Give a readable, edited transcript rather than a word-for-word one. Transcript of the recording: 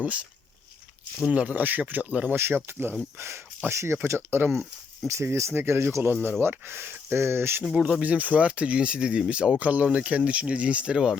Bunlardan aşı yapacaklarım, aşı yaptıklarım, aşı yapacaklarım seviyesine gelecek olanlar var. Şimdi burada bizim Fuerte cinsi dediğimiz, avokadoların da kendi içinde cinsleri var.